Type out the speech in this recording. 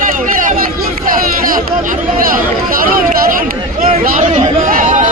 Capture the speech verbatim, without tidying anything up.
দারুণ দারুণ দারুণ।